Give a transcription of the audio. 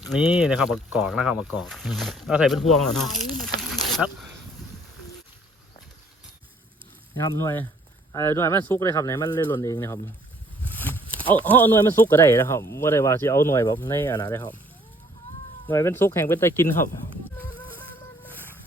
นี่นะครับมะกอกนะครับมะกอก เราใส่เป็นพวงเหรอเนาะ ครับ นี่ครับหน่วย หน่วยมันซุกเลยครับไหนมันเลยหล่นเองนะครับ เอาหน่วยมันซุกก็ได้นะครับว่าได้ว่าจะเอาหน่วยแบบในอันนั้นได้ครับ หน่วยเป็นซุกแห่งเป็นไตกินครับ